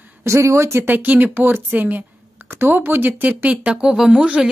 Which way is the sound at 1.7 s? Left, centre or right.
Right.